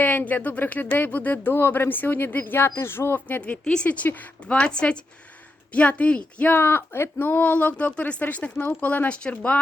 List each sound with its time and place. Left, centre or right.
0.0 s speech: left
1.5 s speech: left
3.2 s speech: left
3.6 s speech: centre
3.8 s speech: left
6.5 s speech: left